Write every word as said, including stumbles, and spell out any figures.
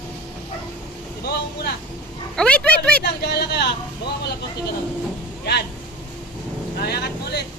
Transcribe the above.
Ibawa mo muna. Oh, wait, wait, wait! Lang, dyan lang kaya. Bawa mo lang konti ganun. Yan. Kaya mo ulit.